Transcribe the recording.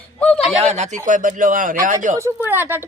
યા નથી કોઈ બદલો વાળો, રહેવા દો. શું બોલે? આ?